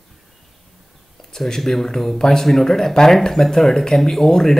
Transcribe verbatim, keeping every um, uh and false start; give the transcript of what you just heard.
So you should be able to, points to be noted. A parent method can be overridden.